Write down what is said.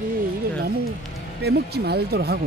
이걸 나무 빼먹지 말도록 하고.